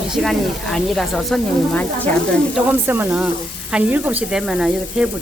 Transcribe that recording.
시간이 아니라서 손님이 많지 않더라도 조금 있으면은 한 7시 되면은 여기 테이블.